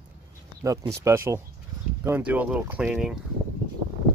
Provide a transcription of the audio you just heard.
Nothing special. Going to do a little cleaning.